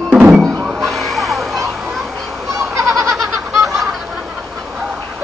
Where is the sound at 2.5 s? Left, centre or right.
Right.